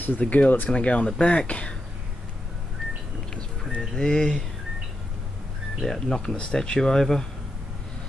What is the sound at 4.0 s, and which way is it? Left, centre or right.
Speech, centre.